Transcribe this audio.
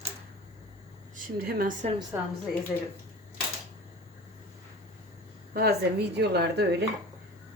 Şimdi hemen sarımsağımızı ezelim. Bazen videolarda öyle.